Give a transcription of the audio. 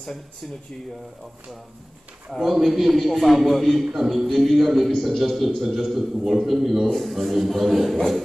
Synergy of Well, maybe suggested to Wolfgang, you know. I mean, why not, right?